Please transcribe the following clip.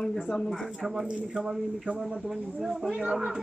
Khama mini, khama mini, khama manto.